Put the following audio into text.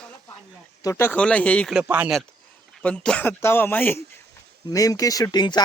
तो टकवला हे इकडं पाण्यात, पण तो तवा माही नेमके शूटिंग.